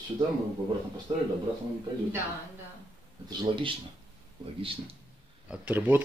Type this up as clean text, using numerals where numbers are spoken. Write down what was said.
Сюда мы обратно поставили, обратно он не пойдет уже. Да, да. Это же логично. Логично. Отработка.